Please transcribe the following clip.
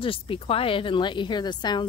Just be quiet and let you hear the sounds.